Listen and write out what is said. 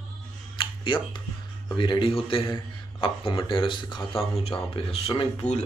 Yup, अभी ready होते हैं, आपको मैं टेरेस दिखाता हूँ जहाँ पे है स्विमिंग पूल।